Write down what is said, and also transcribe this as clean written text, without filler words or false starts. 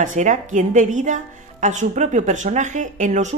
Será quien dé vida a su propio personaje en los